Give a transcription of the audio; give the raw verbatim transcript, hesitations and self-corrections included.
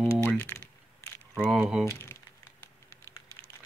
Rojo.